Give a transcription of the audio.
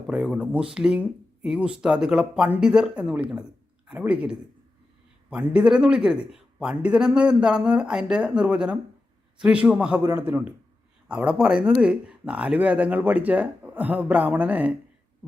പ്രയോഗമുണ്ട്. മുസ്ലിം ഈ ഉസ്താദുകളെ പണ്ഡിതർ എന്ന് വിളിക്കണത്, അങ്ങനെ വിളിക്കരുത്. പണ്ഡിതരെന്ന് വിളിക്കരുത്. പണ്ഡിതനെന്ന് എന്താണെന്ന് അതിന്റെ നിർവചനം ശ്രീ ശിവമഹാപുരാണത്തിലുണ്ട്. അവിടെ പറയുന്നത് 4 വേദങ്ങൾ പഠിച്ച ബ്രാഹ്മണനെ